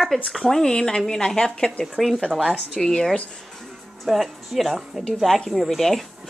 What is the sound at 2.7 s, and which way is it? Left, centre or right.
Speech, left.